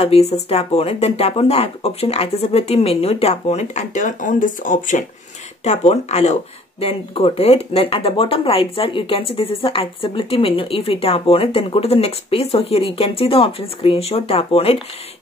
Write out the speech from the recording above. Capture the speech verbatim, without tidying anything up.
Services, tap on it. Then tap on the option accessibility menu, tap on it and turn on this option. Tap on allow. Then go to it. Then at the bottom right side you can see this is the accessibility menu. If you tap on it, then go to the next page. So here you can see the option screenshot, tap on it.